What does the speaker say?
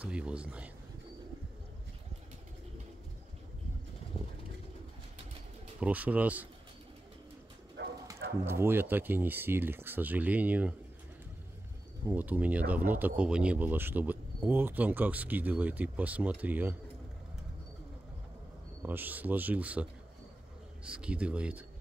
Кто его знает. В прошлый раз двое так и не сели, к сожалению. Вот у меня давно такого не было, чтобы... Ох, там как скидывает, и посмотри, а. Аж сложился. Скидывает.